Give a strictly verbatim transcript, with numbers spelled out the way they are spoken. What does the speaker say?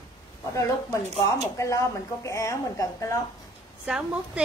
Có đôi lúc mình có một cái lót, mình có cái áo, mình cần cái lót. sáu mươi mốt.